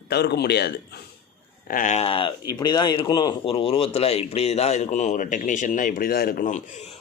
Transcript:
தவிர்க்க முடியாது. இப்படி தான் இருக்கணும் ஒரு உருவத்தில், இப்படி தான் இருக்கணும் ஒரு டெக்னீஷியன்னா இப்படி தான் இருக்கணும்.